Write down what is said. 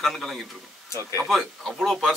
கண் கலங்கிட்டு இருக்கும். அப்போ அவ்வளோ.